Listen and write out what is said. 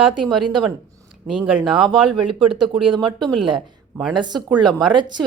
எல்லாத்தையும் அறிந்தவன். நீங்கள் நாவால் வெளிப்படுத்தக்கூடியது மட்டும் இல்லை, மனசுக்குள்ள மறைச்சு.